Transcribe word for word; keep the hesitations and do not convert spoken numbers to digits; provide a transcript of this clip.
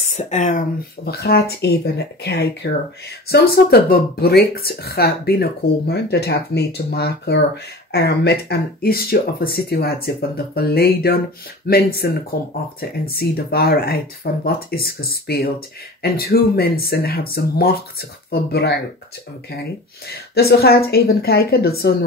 Um, we gaan even kijken. Some sort of a bericht gaat binnenkomen. Dat heeft mee te maken uh, met een issue of een situatie van de verleden. Mensen komen achter en zien de waarheid van wat is gespeeld. En hoe mensen hebben ze macht verbruikt. Oké. Dus we gaan even kijken. Dat zo'n.